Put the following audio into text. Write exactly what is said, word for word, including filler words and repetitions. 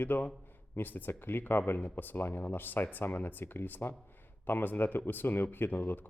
Відео міститься клікабельне посилання на наш сайт саме на ці крісла. Там ви знайдете усю необхідну додаткову.